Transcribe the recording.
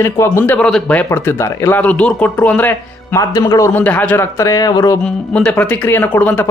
ಸಾರ್ವಜನಿಕವಾಗಿ ಮುಂದೆ ಬರೋದಕ್ಕೆ ಭಯಪಡ್ತಿದ್ದಾರೆ. ಎಲ್ಲಾದರೂ ದೂರು ಕೊಟ್ಟರು ಅಂದರೆ ಮಾಧ್ಯಮಗಳು ಅವ್ರ ಮುಂದೆ ಹಾಜರಾಗ್ತಾರೆ, ಅವರು ಮುಂದೆ ಪ್ರತಿಕ್ರಿಯೆಯನ್ನು ಕೊಡುವಂಥ.